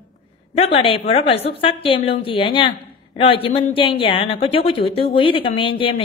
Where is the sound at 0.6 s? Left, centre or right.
Left.